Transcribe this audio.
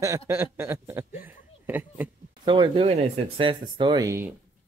So we're doing a success story.